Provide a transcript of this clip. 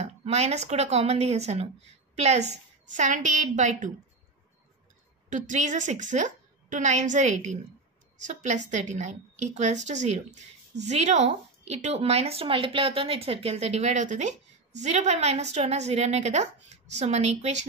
Minus కూడా common తీసేసాను, plus 78 by 2, 2 3 6, 2 9 18. So plus 39 equals to 0. 0 ఇటు -2 మల్టిప్లై అవుతుంది, ఇటు సైడ్కి వెళ్తే డివైడ్ అవుతుంది. 0 బై -2 అన్న 0నే కదా. సో మన ఈక్వేషన్.